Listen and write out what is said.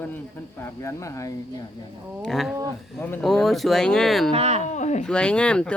เพิ่นฝากแหวนมาให้เนี่ย จ้ะ บ่แม่น โอ้ สวยงาม ค่ะ สวยงามตัว